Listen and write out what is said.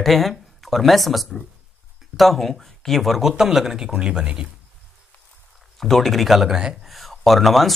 बैठे हैं और मैं समझता हूं कि ये वर्गोत्तम लग्न की कुंडली बनेगी। 2 डिग्री का लग्न है और नवांश